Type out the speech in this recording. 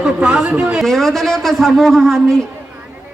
Positive దేవతల యొక్క సమూహాన్ని.